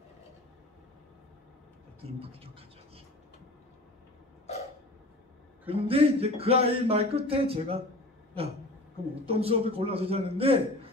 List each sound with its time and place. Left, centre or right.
2.0 s speech: centre
5.7 s speech: centre
9.2 s speech: centre